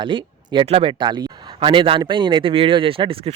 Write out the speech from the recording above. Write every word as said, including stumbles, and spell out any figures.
ఎట్లా పెట్టాలి అనే దానిపై నేనైతే వీడియో చేసిన. డిస్క్రిప్షన్.